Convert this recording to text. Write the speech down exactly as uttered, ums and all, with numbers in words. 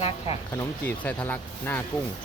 ลักค่ะ ขนมจีบไส้ทะลักหน้ากุ้ง